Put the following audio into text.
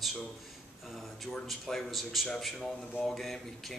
So Jordan's play was exceptional in the ball game. He came.